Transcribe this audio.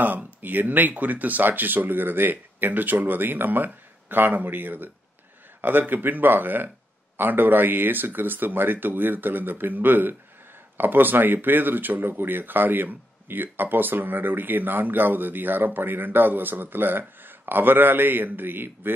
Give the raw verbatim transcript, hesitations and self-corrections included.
என்னை குறித்து சாட்சி சொல்லுகிறதே என்று சொல்வதையும் நம்ம காண முடிகிறது. அதற்கு பின்பாக ஆண்டவராகிய இயேசு கிறிஸ்து மரித்து உயிர் தெழுந்த பின்பு அப்போஸ்தலனாகிய பேதுரு சொல்லக்கூடிய காரியம் அப்போஸ்தலர் நடவடிக்கை நான்காவது அதிகாரம் பனிரெண்டாவது வசனத்துல, அவராலே அன்றி.